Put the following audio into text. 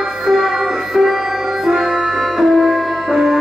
(no speech)